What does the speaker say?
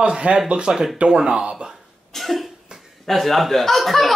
Head looks like a doorknob. That's it, I'm done. Oh, come